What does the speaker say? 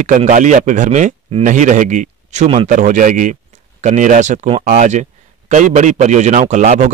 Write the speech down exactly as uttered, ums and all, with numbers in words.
कंगाली आपके घर में नहीं रहेगी, छूमंतर हो जाएगी। कन्या राशि को आज कई बड़ी परियोजनाओं का लाभ होगा।